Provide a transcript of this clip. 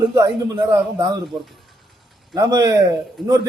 5 மணி நேரம் ஆகும் பெங்களூர் போகிறதுக்கு. நாம இன்னொரு.